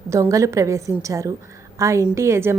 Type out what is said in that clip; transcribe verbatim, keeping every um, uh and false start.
దొంగలు ప్రవేశించారు. ఆ ఇంటి యజమాని.